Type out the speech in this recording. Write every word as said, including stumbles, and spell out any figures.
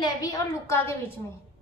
Levy और लुका के बीच में।